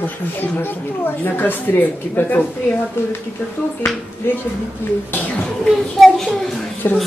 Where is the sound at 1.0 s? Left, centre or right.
Left.